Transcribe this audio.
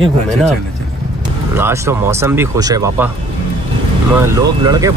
घूमे ना। आज तो मौसम भी खुश है पापा, लोग लड़के।